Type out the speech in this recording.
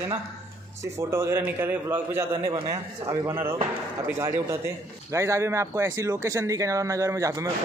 ना, सिर्फ फोटो वगैरह निकाले, ब्लॉग भी ज़्यादा नहीं बनाया, अभी बना रहा हूँ। अभी गाड़ी उठाते। गाइस अभी मैं आपको ऐसी लोकेशन दिखाने वाला नगर में जहाँ पे मैं।